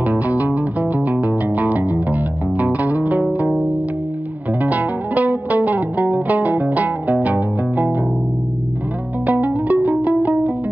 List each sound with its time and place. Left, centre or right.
0.0 s music: right
4.6 s music: right
9.2 s music: right